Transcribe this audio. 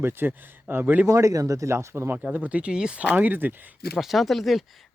വെച്ച് വെളിപാട് ഗ്രന്ഥത്തിൽ ആസ്പദമാക്കി, അത് പ്രത്യേകിച്ച് ഈ സാഹചര്യത്തിൽ, ഈ പശ്ചാത്തലത്തിൽ.